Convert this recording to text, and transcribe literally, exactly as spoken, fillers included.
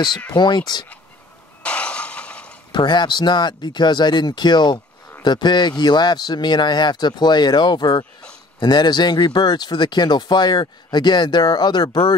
Point. Perhaps not, because I didn't kill the pig. He laughs at me and I have to play it over. And that is Angry Birds for the Kindle Fire. Again, there are other birds.